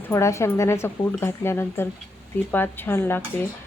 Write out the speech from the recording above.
थोडा शेंगदाण्याचा कूट घातल्यानंतर ती पात छान लागते.